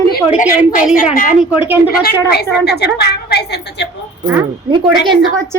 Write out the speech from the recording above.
నీ కొడుకు ఏం తెలియదంట. నీ కొడుకు ఎందుకు వచ్చాడు? వస్తావంటప్పుడు చెప్పు, ఆమె వయసు ఎంత చెప్పు. నీ కొడుకు ఎందుకు వచ్చాడు?